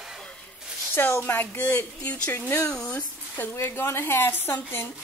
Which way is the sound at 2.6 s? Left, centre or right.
Centre.